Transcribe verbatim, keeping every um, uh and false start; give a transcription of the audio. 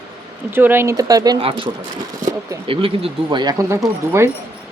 জোড়াই নিতে পারবেন। আটশো টাকা। ওকে। এগুলো কিন্তু দুবাই। এখন দেখো দুবাই।